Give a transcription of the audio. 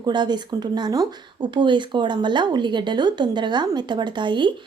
కూడా వేసుకుంటున్నాను. ఉప్పు వేసుకోవడం వల్ల ఉల్లిగడ్డలు తొందరగా మెత్తబడతాయి.